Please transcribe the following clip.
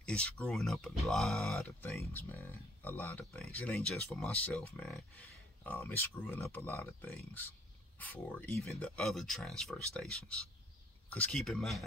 It's screwing up a lot of things, man. A lot of things. It ain't just for myself, man. It's screwing up a lot of things for even the other transfer stations. Because keep in mind,